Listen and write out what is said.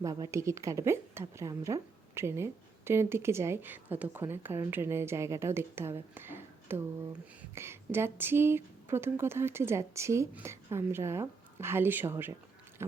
বাবা টিকিট কাটবে, তারপরে আমরা ট্রেনের দিকে যাই ততক্ষণে, কারণ ট্রেনের জায়গাটাও দেখতে হবে। তো যাচ্ছি, প্রথম কথা হচ্ছে যাচ্ছি আমরা হালি শহরে।